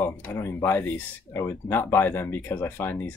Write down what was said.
I don't even buy these. I would not buy them because I find these